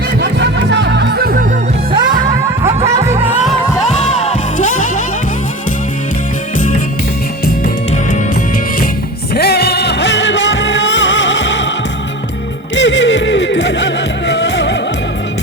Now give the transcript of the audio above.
박수 한번 박수! 자, 감사합니다. 세월방야.